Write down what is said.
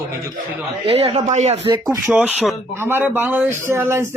অভিযোগ ছিল। এই একটা ভাই আছে, খুব সহজ সরল। আমারে বাংলাদেশ এয়ারলাইন্স।